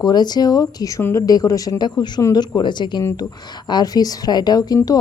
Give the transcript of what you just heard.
করেছে ও, কি সুন্দর ডেকোরেশনটা খুব সুন্দর করেছে কিন্তু। আর ফিশ ফ্রাইটাও কিন্তু।